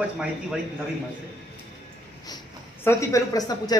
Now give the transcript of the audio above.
જ માહિતી વળી નવી મળશે. સૌથી પહેલું પ્રશ્ન પૂછાય.